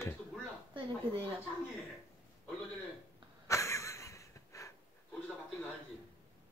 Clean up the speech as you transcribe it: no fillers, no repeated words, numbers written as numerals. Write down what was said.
또 이렇게 내려. 얼마 전에 도지사 바뀐 거 알지?